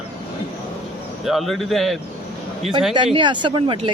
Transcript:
हे ऑलरेडी ते आहेत. पण त्यांनी असं पण म्हटलंय.